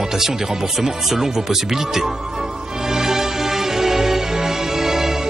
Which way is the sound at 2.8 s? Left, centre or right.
Centre.